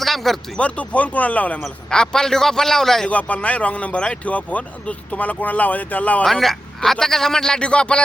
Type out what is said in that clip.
काम करतोय. बरं, तू फोन कोणाला लावलाय मला सांग. आपाला डिगोपाला लावलाय. गोपाल नाही, रॉंग नंबर आहे, ठेवा फोन. तुम्हाला कोणाला लावायचं त्याला लावा. आणि आता कसं म्हटला डिगोपाला?